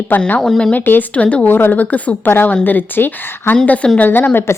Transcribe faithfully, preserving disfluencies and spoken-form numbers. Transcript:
பண்ணால் உண்மையுமே டேஸ்ட் வந்து ஓரளவுக்கு சூப்பராக வந்துருச்சு. அந்த சுண்டல் தான் நம்ம இப்போ.